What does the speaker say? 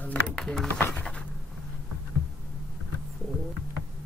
Looking for.